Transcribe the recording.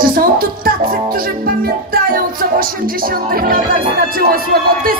Czy są tu tacy, którzy pamiętają, co w 80. latach znaczyło słowo